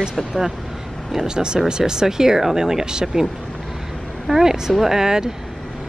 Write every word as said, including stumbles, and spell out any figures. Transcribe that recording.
But the, you know, there's no service here. So here, oh, they only got shipping. All right, so we'll add.